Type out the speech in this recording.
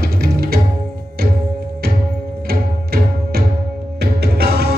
(no speech)